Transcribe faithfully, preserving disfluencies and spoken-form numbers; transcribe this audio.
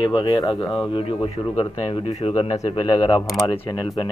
बगैर वीडियो को शुरू करते हैं। वीडियो शुरू करने से पहले अगर आप हमारे चैनल पर।